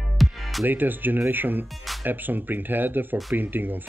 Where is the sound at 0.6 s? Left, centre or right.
Right.